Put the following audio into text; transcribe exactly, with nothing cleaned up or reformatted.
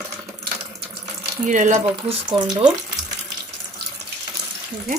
ನೀರೆಲ್ಲ ಬಗ್ಗಿಸ್ಕೊಂಡು ಹೀಗೆ.